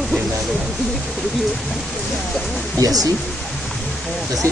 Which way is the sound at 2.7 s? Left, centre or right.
Right.